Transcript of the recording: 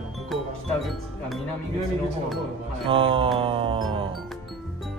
向こう側。北口、あ、南口の方の。ああ。